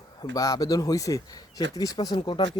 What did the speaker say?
বা আবেদন হয়েছে, সেই 30% কোটার।